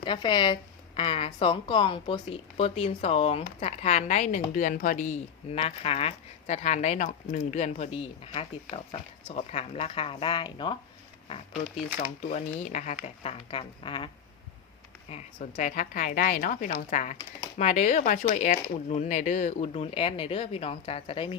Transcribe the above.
กาแฟ2กล่องโปรตีน2จะทานได้1เดือนพอดีนะคะ จะทานได้1เดือนพอดีนะคะ ติดต่อสอบถามราคาได้เนาะโปรตีน2ตัวนี้นะคะ แตกต่างกันนะคะ สนใจทักทายได้เนาะพี่น้องจ๋ามาเด้อมาช่วยแอดอุดหนุนในเด้ออุดหนุนแอดในเด้อพี่น้องจ๋าจะได้มี